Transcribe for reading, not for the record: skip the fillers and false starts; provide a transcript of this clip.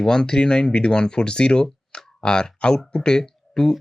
139, BD 140, আর আউটপুটে 2।